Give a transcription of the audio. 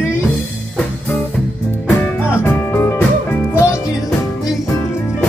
For you.